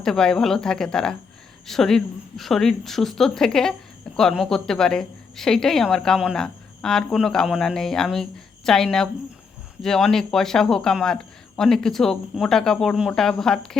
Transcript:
পায়, ভালো থাকে তারা, শরীর শরীর সুস্থ থেকে কর্ম করতে পারে, সেইটাই আমার কামনা, আর কোনো কামনা নেই। আমি চাই না যে অনেক পয়সা হোক আমার, অনেক কিছু হোক, মোটা কাপড় মোটা ভাত খেয়ে।